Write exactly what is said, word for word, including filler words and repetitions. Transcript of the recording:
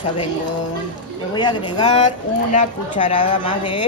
Ya vengo. Le voy a agregar una cucharada más de